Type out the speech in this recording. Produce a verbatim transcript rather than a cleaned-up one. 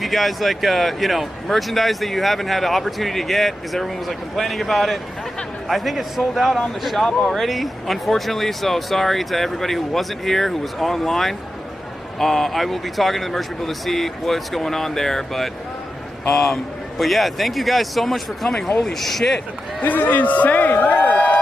You guys like, uh, you know, merchandise that you haven't had an opportunity to get because everyone was like complaining about it. I think it's sold out on the shop already, unfortunately, so sorry to everybody who wasn't here, who was online. Uh, I will be talking to the merch people to see what's going on there, but, um, but yeah, thank you guys so much for coming. Holy shit. This is insane. Look at this.